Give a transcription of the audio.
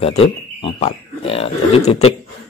Negatif 4 ya. Jadi titik